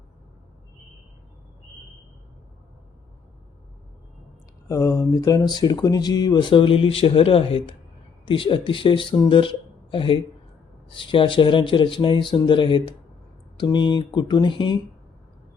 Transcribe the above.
मित्रांनो, सिडकोनी जी वसवलेली शहरं आहेत ती अतिशय सुंदर आहे. त्या शहरांची रचनाही सुंदर आहेत. तुम्ही कुठूनही.